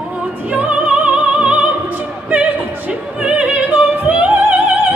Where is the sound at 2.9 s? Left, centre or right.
Right.